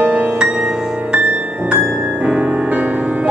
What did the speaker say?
(no speech)